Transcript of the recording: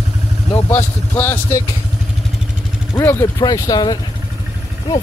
No busted plastic. Real good price on it. Little